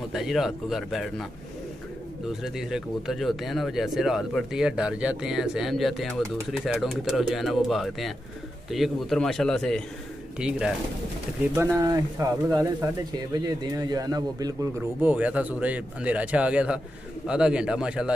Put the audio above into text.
होता है जी रात को घर बैठना। दूसरे तीसरे कबूतर जो होते हैं ना, वो जैसे रात पड़ती है डर जाते हैं, सहम जाते हैं, वो दूसरी साइडों की तरफ जो है ना वो भागते हैं। तो ये कबूतर माशाल्लाह से ठीक रहा। तकरीबन हिसाब लगा लें 6:30 बजे दिन जो है ना वो बिल्कुल गरूब हो गया था, सूरज अंधेरा छा गया था। आधा घंटा माशाल्लाह।